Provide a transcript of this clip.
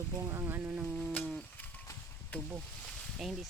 Lubong ang ano ng tubo. Eh, hindi.